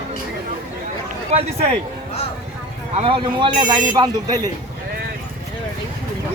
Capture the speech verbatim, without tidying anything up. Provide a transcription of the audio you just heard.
Mobile দিছে আমার mobile নিয়ে যায়নি বান্ধব তাইলে।